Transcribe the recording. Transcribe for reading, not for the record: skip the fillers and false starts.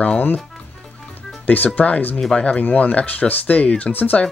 Round. They surprised me by having one extra stage, and since I have